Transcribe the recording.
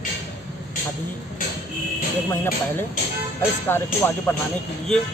अभी एक महीना पहले। इस कार्य को आगे बढ़ाने के लिए।